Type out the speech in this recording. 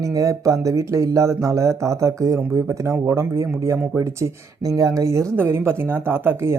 நீங்கள் இப்போ அந்த வீட்டில் இல்லாததுனால தாத்தாக்கு ரொம்பவே பார்த்தீங்கன்னா உடம்பே முடியாமல் போயிடுச்சு. நீங்கள் அங்கே இருந்த வரையும் பார்த்தீங்கன்னா தாத்தாக்கு.